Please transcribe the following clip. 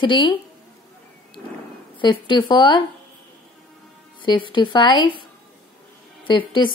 3, 54, 55, 56.